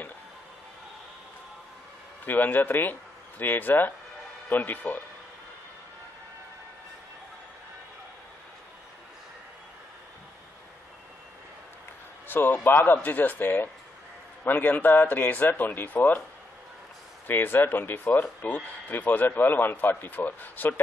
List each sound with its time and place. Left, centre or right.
2.2 s speech: left
12.3 s speech: left
17.3 s speech: left